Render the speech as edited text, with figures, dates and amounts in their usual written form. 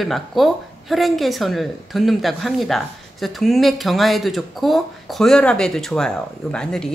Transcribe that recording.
막고 혈행 개선을 돕는다고 합니다. 그래서 동맥 경화에도 좋고 고혈압에도 좋아요. 이 마늘이.